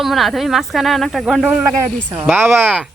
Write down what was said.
না, তুমি মাঝখানে একটা গন্ডগোল লাগাই দিছো। বাবা।